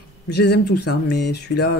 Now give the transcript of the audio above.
Je les aime tous, hein, mais celui-là,